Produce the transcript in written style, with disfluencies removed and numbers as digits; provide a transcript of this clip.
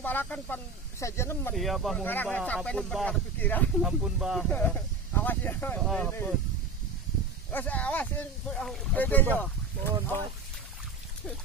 Balakan pan saja nemen. Iya, Bah, mohon, Bah. Ampun, Bah. Pikiran. Ampun, Bah. Awas ya. Ampun. Awas, awas ini. Ampun, Bah. Mohon, Bah.